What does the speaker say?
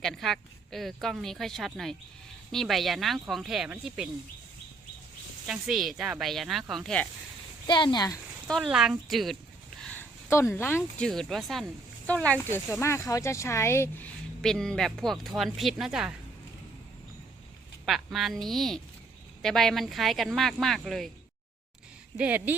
กันคัก เออกล้องนี้ค่อยชัดหน่อย นี่ใบยานางของแท้มันที่เป็น จังสี่จ้าใบยานางของแท้แต่อันเนี้ยต้นลางจืด ต้นลางจืดว่าสั้น ต้นลางจืดส่วนมากเขาจะใช้เป็นแบบพวกถอนพิษนะจ๊ะประมาณนี้ แต่ใบมันคล้ายกันมากๆเลย แดดดี